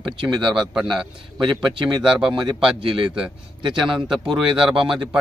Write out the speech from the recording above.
पश्चिम विदर्भात पडणार, म्हणजे पश्चिम विदर्भामध्ये 5 जिल्हे येतं. त्याच्यानंतर पूर्व विदर्भामध्ये.